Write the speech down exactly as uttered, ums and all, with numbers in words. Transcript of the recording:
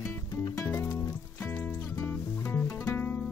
(no speech)